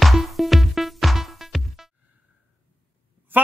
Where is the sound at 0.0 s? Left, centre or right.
Centre.